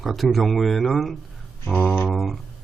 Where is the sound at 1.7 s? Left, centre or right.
Left.